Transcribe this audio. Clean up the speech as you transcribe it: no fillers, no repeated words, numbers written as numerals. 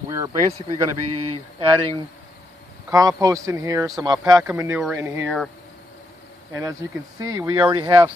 We're basically going to be adding compost in here, some alpaca manure in here, and as you can see, we already have